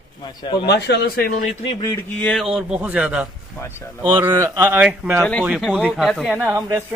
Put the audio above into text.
और माशाल्लाह से इन्होंने इतनी ब्रीड की है और बहुत ज्यादा। माशाल्लाह। और आए, मैं आपको ये फूल दिखाता हूँ। ना हम।